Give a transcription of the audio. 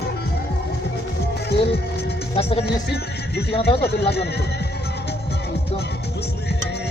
তেল এক প্যাকেট নিয়ে এসেছি, লুচি বানাতে হবে তো, তেল লাগবে অনেক। এই তো।